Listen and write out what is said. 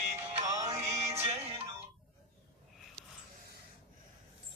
পাই যেন।